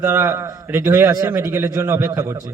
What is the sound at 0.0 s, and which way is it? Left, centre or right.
A man's voice, right.